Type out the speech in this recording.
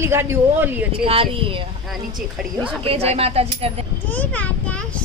ગાડી ઓલી છે. दिखा रही है। हाँ, नीचे खड़ी हो। के जय माता जी कर दे।